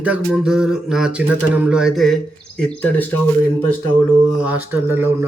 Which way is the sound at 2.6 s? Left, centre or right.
Centre.